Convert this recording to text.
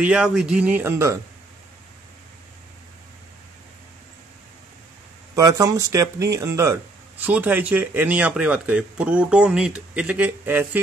ક્રિયાવિધિની અંદર પ્રથમ સ્ટેપની અંદર શું થાય છે એની આપણે વાત કરીએ. પ્રોટોનિત એટલે કે એસિડ.